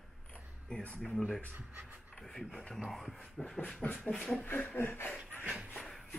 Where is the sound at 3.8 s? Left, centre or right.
Left.